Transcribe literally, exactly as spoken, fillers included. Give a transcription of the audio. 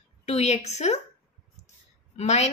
Two x minus.